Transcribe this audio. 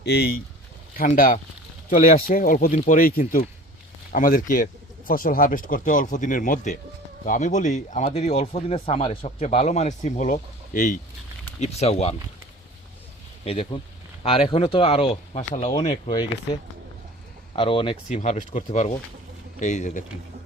এই ঠান্ডা চলে আসে, অল্প দিন পরেই কিন্তু আমাদেরকে ফসল হারভেস্ট করতে অল্প দিনের মধ্যে। তো আমি বলি আমাদের এই অল্প দিনের সামারে সবচেয়ে ভালো মানের সিম হলো এই ইপসা 1। এই দেখুন, আর এখনও তো আরও মাশাআল্লাহ অনেক রয়ে গেছে, আরও অনেক সিম হারভেস্ট করতে পারবো। এই যে দেখুন।